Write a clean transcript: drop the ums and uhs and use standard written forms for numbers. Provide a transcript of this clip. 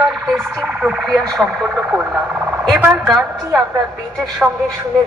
Testing প্রক্রিয়া সম্পন্ন করলাম। এবার গানটি আমরা বিটের সঙ্গে শুনে।